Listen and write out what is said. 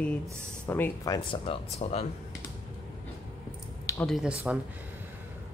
Beads. Let me find something else. Hold on. I'll do this one.